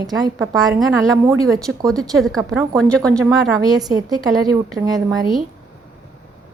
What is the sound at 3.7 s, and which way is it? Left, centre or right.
A woman's voice, centre.